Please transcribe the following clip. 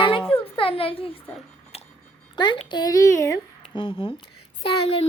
Tane kız, bir tane erkek isterim. Ben eriyim. Hı. Sen de.